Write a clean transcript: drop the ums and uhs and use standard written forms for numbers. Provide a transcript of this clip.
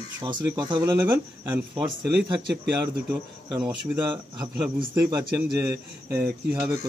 সরাসরি কথা বলে নেবেন। অ্যান্ড ফর সেলেই থাকছে পেয়ার দুটো, কারণ অসুবিধা আপনারা বুঝতেই পারছেন যে কীভাবে।